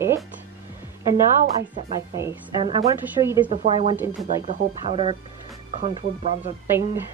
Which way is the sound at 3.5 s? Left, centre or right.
Right.